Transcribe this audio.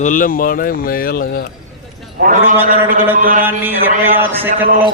దొల్లెం బాగున్నాయి మేయాలంగా. 300 అడుగుల దూరాన్ని 26 సెకండ్లలో.